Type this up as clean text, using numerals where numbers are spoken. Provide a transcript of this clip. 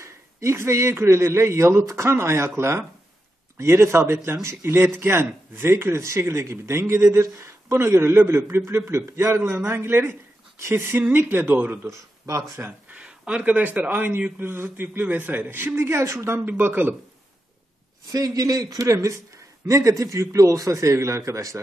X ve Y küreleriyle yalıtkan ayakla yere sabitlenmiş iletken Z küresi şekildeki gibi dengededir. Buna göre löp löp löp löp löp yargılanan hangileri kesinlikle doğrudur? Bak sen. Arkadaşlar aynı yüklü, zıt yüklü vesaire. Şimdi gel şuradan bir bakalım. Sevgili küremiz negatif yüklü olsa sevgili arkadaşlar.